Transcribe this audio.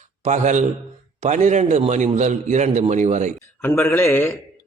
பகல் 12 மணி முதல் 2 மணி வரை. அன்பர்களே,